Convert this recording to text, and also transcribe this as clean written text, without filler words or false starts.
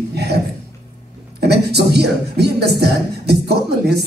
Heaven. Amen. So here we understand this Cornelius.